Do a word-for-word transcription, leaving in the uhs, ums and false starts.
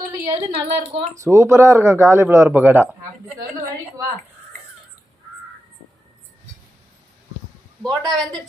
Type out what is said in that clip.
சொல்லு, எது நல்லா இருக்கும்? சூப்பரா இருக்கும் காலிஃப்ளவர் பக்கோடா. அப்படி சொல்லு, வழிக்கு வா. போண்டா.